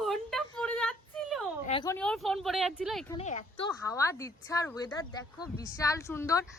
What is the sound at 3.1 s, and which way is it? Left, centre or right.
Speech, left.